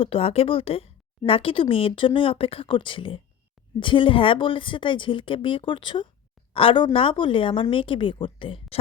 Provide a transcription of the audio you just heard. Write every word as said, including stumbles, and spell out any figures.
হতো আগে বলতে, নাকি তুমি এর জন্যই অপেক্ষা করছিলে? ঝিল হ্যাঁ বলেছে তাই ঝিলকে বিয়ে করছো, আরও না বললে আমার মেয়েকে বিয়ে করতে।